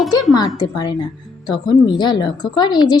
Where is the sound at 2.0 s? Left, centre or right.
Centre.